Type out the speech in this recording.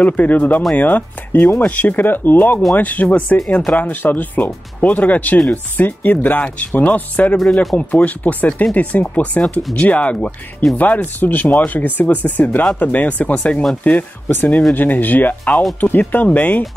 Pelo período da manhã e uma xícara logo antes de você entrar no estado de flow. Outro gatilho, se hidrate. O nosso cérebro ele é composto por 75% de água e vários estudos mostram que se você se hidrata bem, você consegue manter o seu nível de energia alto e também